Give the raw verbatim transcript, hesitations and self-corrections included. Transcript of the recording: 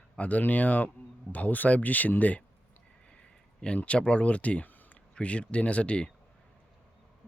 आदरणीय भाऊसाहेबजी शिंदे यांच्या प्लॉटवरती व्हिजिट देण्यासाठी.